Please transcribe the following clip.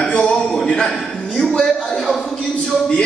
Nabii wa uongo ni nani? Niwe ariho avuga ibyo. Ni.